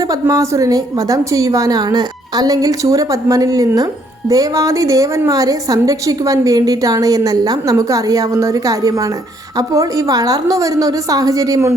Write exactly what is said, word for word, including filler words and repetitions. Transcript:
പത്മാസുരനെ വധം ചെയ്യുവാനാണ്, അല്ലെങ്കിൽ ശൂരപത്മനിൽ നിന്ന് ദേവാദി ദേവന്മാരെ സംരക്ഷിക്കുവാൻ വേണ്ടിയിട്ടാണ് എന്നെല്ലാം നമുക്ക് അറിയാവുന്ന ഒരു കാര്യമാണ്. അപ്പോൾ ഈ വളർന്നു വരുന്ന ഒരു സാഹചര്യമുണ്ട്.